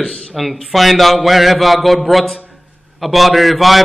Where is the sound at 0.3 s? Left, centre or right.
Centre.